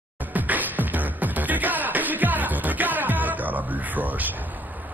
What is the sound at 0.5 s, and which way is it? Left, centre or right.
Music, right.